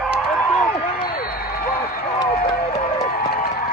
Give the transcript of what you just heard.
Let's go, baby!